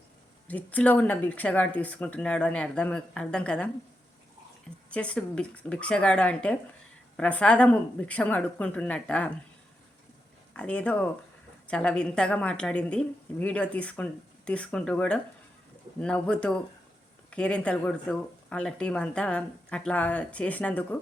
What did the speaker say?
రిచ్లో ఉన్న భిక్షగాడు తీసుకుంటున్నాడు అని అర్థం కదా. రిచెస్ట్ భిక్షగాడు అంటే ప్రసాదము భిక్షము అడుక్కుంటున్నట్ట. అదేదో చాలా వింతగా మాట్లాడింది. వీడియో తీసుకుంటూ కూడా నవ్వుతూ కేరింతలు కొడుతూ వాళ్ళ టీం అంతా అట్లా చేసినందుకు.